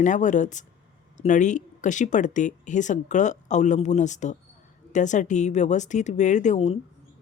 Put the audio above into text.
करण्यावरच नळी कशी पडते हे सगळं अवलंबून असतं. त्यासाठी व्यवस्थित वेळ देऊन.